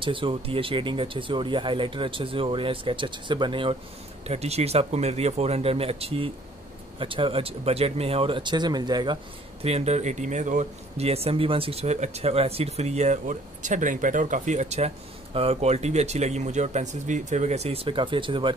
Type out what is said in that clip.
अच्छे से होती है, शेडिंग अच्छे से हो रही है, हाईलाइटर अच्छे से हो रहे हैं, स्केच अच्छे से बने और 30 शीट्स आपको मिल रही है 400 में, अच्छा बजट में है और अच्छे से मिल जाएगा 380 में। और GSM भी 165 अच्छा है और एसिड फ्री है और अच्छा ड्राइंग पैड है और काफ़ी अच्छा है, क्वालिटी भी अच्छी लगी मुझे। और पेंसिल्स भी फेबर कैसे इस पर काफ़ी अच्छे से वर्क।